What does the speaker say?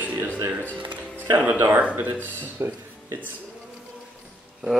She is there. It's kind of a dark, but it's.